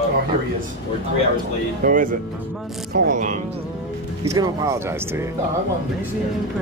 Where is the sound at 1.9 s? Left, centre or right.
Right.